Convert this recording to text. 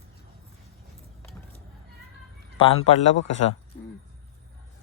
पान पडला बघ कसा.